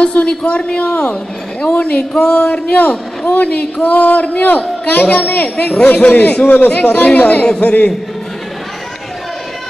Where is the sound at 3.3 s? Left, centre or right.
Left.